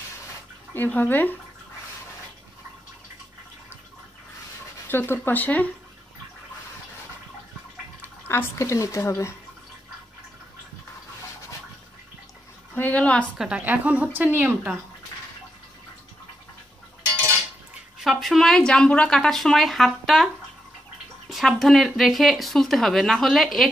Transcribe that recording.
এভাবে চতুর্পাশে আঁশ কেটে নিতে হবে। হয়ে গেল আঁশ কাটা। এখন হচ্ছে নিয়মটা, সবসময় জাম্বুরা কাটার সময় হাতটা সাবধানে রেখে ছুলতে হবে, না হলে।